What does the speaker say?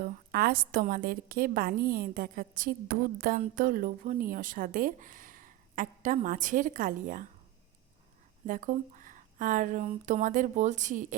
আজ তোমাদেরকে বানিয়ে দেখাচ্ছি দুর্দান্ত লোভনীয় স্বাদের একটা মাছের কালিয়া। দেখো, আর তোমাদের বলছি।